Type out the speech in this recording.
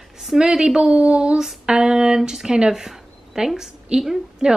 Smoothie bowls and just kind of things eating.